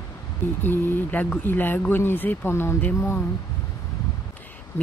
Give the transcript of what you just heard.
Il a agonisé pendant des mois, hein.